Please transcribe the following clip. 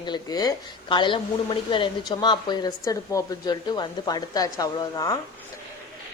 எங்களுக்கு. காலையில் 3 மணிக்கு வேறு எழுந்திரிச்சோமா, போய் ரெஸ்ட் எடுப்போம் அப்படின்னு சொல்லிட்டு வந்து படுத்தாச்சு, அவ்வளோதான்.